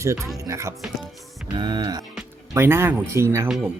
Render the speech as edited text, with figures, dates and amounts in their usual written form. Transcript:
ชื่อถือนะครับผม ใบหน้าของคิงนะครับผม